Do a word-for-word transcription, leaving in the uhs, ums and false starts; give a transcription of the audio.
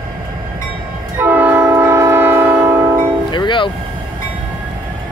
Here we go.